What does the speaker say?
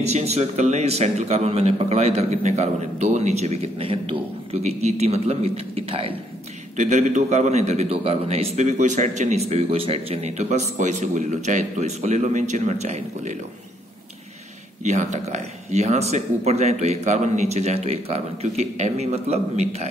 Chain select कर लें, ये सेंट्रल कार्बन मैंने पकड़ा, इधर कितने कार्बन है दो, नीचे भी कितने हैं दो, क्योंकि ET मतलब इथाइल। तो इधर भी दो कार्बन है, इधर भी दो कार्बन है, इस पे भी कोई साइड चेन नहीं, इस पे भी कोई साइड चेन नहीं, तो बस कोई से को ले लो, चाहे तो इसको ले लो मेन चेन में, चाहे इनको ले लो। यहां तक आए, यहां से ऊपर जाए तो एक कार्बन, नीचे जाए तो एक कार्बन, क्योंकि Me मतलब मिथाइल।